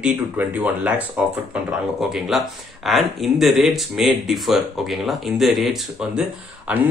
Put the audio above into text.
To 21 lakhs offer பண்றாங்க, ஓகேங்களா? And இந்த ரேட்ஸ் மே டிஃபர், ஓகேங்களா? இந்த ரேட்ஸ் வந்து.